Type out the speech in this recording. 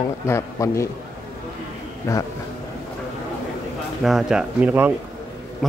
นะครับตอนนี้ นะฮะ น่าจะมีนักร้อง